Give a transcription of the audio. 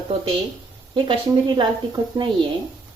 तो ते हे काश्मीरी लाल तिखट नाही आहे.